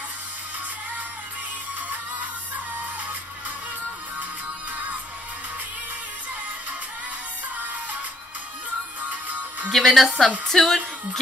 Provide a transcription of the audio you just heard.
Giving us some tune.